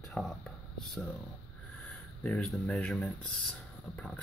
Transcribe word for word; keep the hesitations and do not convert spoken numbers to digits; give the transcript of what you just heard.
top. So there's the measurements approximately.